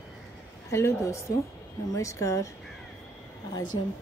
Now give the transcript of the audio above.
Hello दोस्तों, नमस्कार। आज हम